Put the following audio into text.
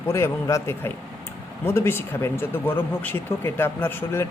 দুপুরে এবং রাতে খাই। মধু বেশি খাবেন, যত গরম হোক শীত হোক, এটা আপনার শরীরের।